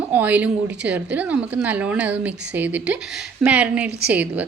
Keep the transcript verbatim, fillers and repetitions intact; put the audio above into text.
ഓയിലും കൂടി ചേർത്തിട്ട് നമുക്ക് നല്ലോണം അത് മിക്സ് ചെയ്തിട്ട് മാരിനേറ്റ് ചെയ്ത് വെക്കാം.